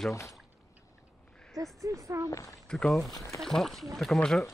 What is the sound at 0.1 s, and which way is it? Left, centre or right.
Speech, left.